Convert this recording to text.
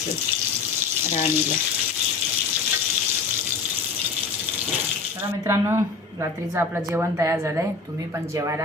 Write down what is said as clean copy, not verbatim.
राणीला. चला मित्रांनो, रात्रीचं आपलं जेवण तयार झालं आहे. तुम्ही पण जेवायला.